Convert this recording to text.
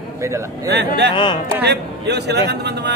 Beda lah. Udah. Sip. Yuk silakan teman-teman.